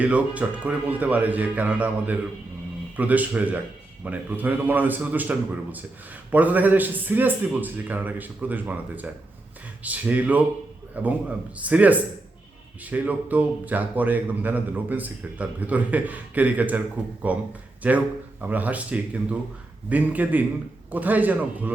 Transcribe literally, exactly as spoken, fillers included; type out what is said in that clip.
লোক চট করে বলতে পারে যে কানাডা আমাদের উম, প্রদেশ হয়ে যাক। মানে প্রথমে তো মনে হয়েছিল দুষ্টামি করে বলছে, পরে তো দেখা যায় সে সিরিয়াসলি বলছে যে কানাডাকে সে প্রদেশ বানাতে চায়। সেই লোক এবং সিরিয়াসলি সেই লোক তো যা করে একদম দেনা দেন ওপেন সিক্রেট, তার ভেতরে ক্যারিকেচার খুব কম। যাই হোক, আমরা হাসছি, কিন্তু দিনকে দিন কোথায় যেন ঘোল।